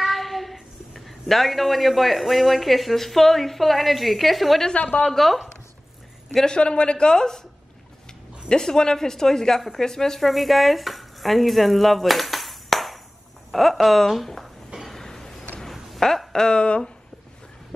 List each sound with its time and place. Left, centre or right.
0.0 s a woman's voice: centre
4.7 s a woman's voice: left
5.1 s a woman's voice: centre
6.4 s speech: left
8.5 s a woman's voice: centre
14.9 s vehicle: centre
16.0 s a sound: centre
16.4 s speech: left